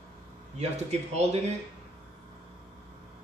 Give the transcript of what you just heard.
You have to keep holding it.